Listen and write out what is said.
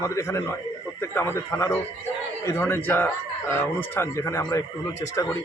আমাদের এখানে নয়, প্রত্যেকটা আমাদের থানারও এই ধরনের যা অনুষ্ঠান, যেখানে আমরা একটু হলেও চেষ্টা করি।